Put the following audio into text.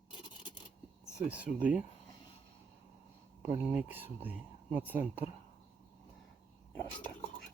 Це сюди. Пальник сюди, на центр. І ось так кружить.